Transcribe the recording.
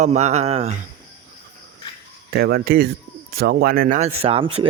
มา แต่วันที่ 2 วันนะ 31